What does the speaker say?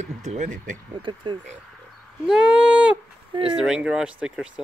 Didn't do anything. Look at this. No! Is the Rain Garage sticker still?